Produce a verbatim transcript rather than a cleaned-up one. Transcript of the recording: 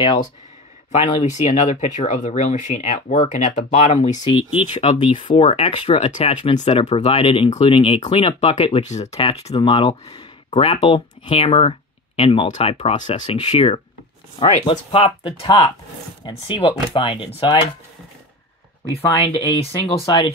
Finally, we see another picture of the real machine at work, and at the bottom we see each of the four extra attachments that are provided, including a cleanup bucket, which is attached to the model, grapple, hammer, and multi-processing shear. All right, let's pop the top and see what we find inside. We find a single-sided